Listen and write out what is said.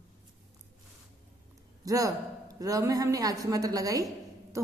र में हमने आ की मात्रा लगाई तो।